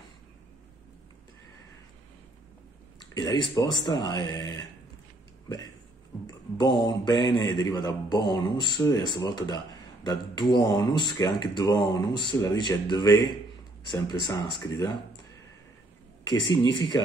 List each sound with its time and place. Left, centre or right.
3.0 s a sound: centre
3.5 s speech: centre
6.2 s a man's voice: centre
16.3 s speech: centre